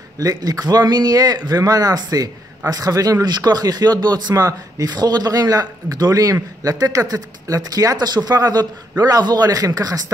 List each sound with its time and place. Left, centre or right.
0.2 s speech: right
4.4 s speech: right
4.8 s speech: right